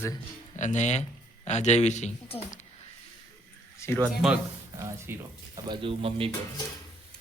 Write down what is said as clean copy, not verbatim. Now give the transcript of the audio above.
અને આ જયવીરસિંહ શીરો અને મગ. હા, શીરો. આ બાજુ મમ્મી પણ.